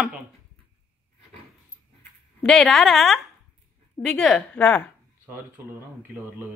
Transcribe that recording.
டேய் రారా దిగు రా. சாரி சொல்லுதுன்னா அவன் கீழே வரல.